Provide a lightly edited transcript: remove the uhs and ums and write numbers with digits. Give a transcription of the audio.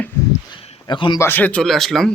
এখন বাসায় চলে আসলাম।